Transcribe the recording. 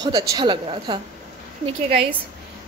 बहुत अच्छा लग रहा था। देखिए गाइस।